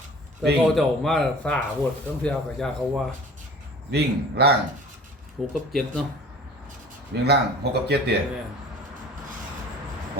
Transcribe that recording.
แต่เขาเจ้ามาซ่าโพดทั้งเที่ยวกับยาเขาว่า วิ่งล่าง 6 กับ 7เนาะ วิ่งล่าง6 กับ 7เตี๋ย แม่น